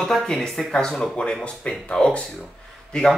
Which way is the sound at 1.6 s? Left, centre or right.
Left.